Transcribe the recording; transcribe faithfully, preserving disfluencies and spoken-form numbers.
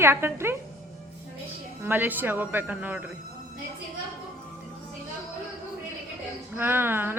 ಯಾವ ಕಂಟ್ರಿ? ಮಲೇಷ್ಯಾಗ ಹೋಗ್ಬೇಕನ್ ನೋಡ್ರಿ. ಹಾಂ.